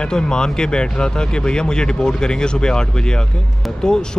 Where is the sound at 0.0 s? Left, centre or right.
Centre.